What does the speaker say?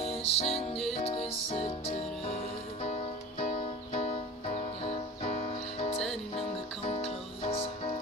Shenge twisekere. Yeah. Tera intambwe, come close.